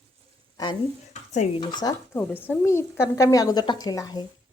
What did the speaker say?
आणि चवीनुसार थोडंसं मीठ, कारण का मी अगोदर टाकलेलं आहे.